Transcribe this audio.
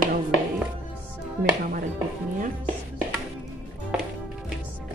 Lovely. Mira kamera ikutnya.